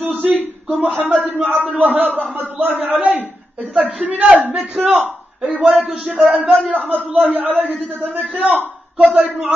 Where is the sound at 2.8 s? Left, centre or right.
Right.